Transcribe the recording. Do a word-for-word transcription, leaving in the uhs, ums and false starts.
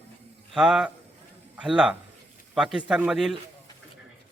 हा हल्ला पाकिस्तानमधील.